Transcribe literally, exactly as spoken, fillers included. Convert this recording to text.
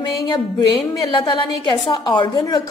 में या ब्रेन में अल्लाह ताला ने एक ऐसा ऑर्गन रखा।